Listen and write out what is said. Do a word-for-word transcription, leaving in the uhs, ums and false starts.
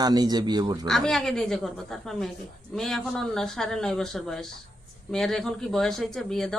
নিজে বিয়ে বসবেন? আমি আগে নিজে করবো, তারপর মেয়েকে। মেয়ে এখন অন্য সাড়ে নয় বছর বয়স। মেয়ের এখন কি বয়স হয়েছে বিয়ে দেওয়া?